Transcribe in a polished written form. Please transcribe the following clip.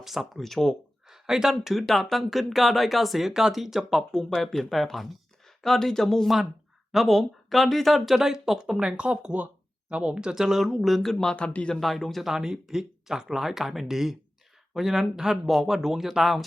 ทรัพย์ด้วยโชค ให้ท่านถือดาบตั้งขึ้นกล้าได้กล้าเสียกล้าที่จะปรับปรุงแปรเปลี่ยนแปรผันกล้าที่จะมุ่งมั่นนะผมการที่ท่านจะได้ตกตำแหน่งครอบครัวนะผมจะเจริญรุ่งเรืองขึ้นมาทันทีทันใดดวงชะตานี้พลิกจากร้ายกลายเป็นดี เพราะฉะนั้นท่านบอกว่าดวงชะตาของ